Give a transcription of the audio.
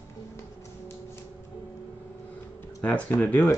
That's going to do it.